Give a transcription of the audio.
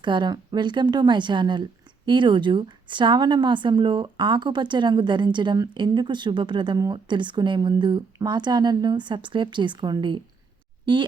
నమస్కారం. Welcome to my channel. ఈరోజు శ్రావణ మాసంలో ఆకుపచ్చ రంగు ధరించడం ఎందుకు శుభప్రదమో తెలుసుకునే ముందు మా ఛానల్ను సబ్స్క్రైబ్ చేసుకోండి. ఈ